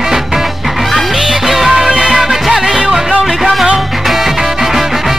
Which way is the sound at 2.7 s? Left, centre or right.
Right.